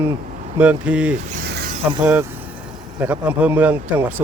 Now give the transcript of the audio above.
เมืองที อำเภอ นะครับอำเภอเมืองจังหวัดสุ